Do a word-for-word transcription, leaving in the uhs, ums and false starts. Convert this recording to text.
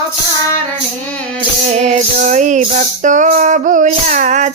પારણે રે. જોઈ ભક્તો ભૂલ્યા.